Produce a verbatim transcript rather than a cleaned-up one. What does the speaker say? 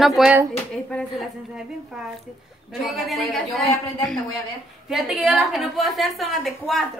No puedo. Es, es para hacer las trenzas, es bien fácil. Lo único que tienen que hacer. Yo voy a aprender, te voy a ver. Fíjate que yo las que no puedo hacer son las de cuatro.